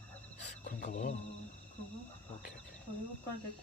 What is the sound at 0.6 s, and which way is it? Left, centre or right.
Wild animals, left.